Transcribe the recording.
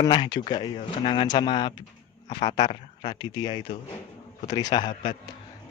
Pernah juga ya kenangan sama Avatar Raditya itu, Putri Sahabat.